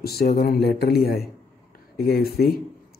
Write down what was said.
उससे अगर हम लेटरली आए, ठीक है, if we